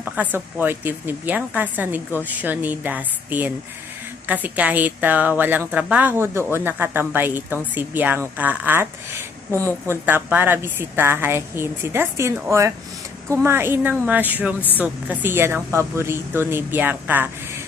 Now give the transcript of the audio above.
Napaka-supportive ni Bianca sa negosyo ni Dustin. Kasi kahit walang trabaho, doon nakatambay itong si Bianca at pumupunta para bisitahin si Dustin or kumain ng mushroom soup kasi yan ang paborito ni Bianca.